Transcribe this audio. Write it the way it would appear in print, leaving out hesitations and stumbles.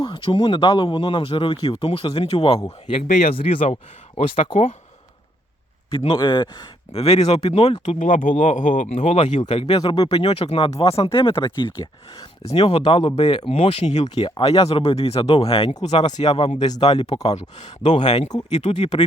Чому не дало воно нам жировиків? Тому що, зверніть увагу, якби я зрізав ось тако, вирізав під ноль, тут була б гола гілка. Якби я зробив пеньочок на 2 см тільки, з нього дало би мощні гілки. А я зробив, дивіться, довгеньку. Зараз я вам десь далі покажу. Довгеньку, і тут і